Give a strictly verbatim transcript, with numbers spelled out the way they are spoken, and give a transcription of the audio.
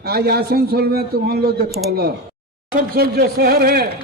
आज आसनसोल में तुम लोग देखौल। आसनसोल जो शहर है।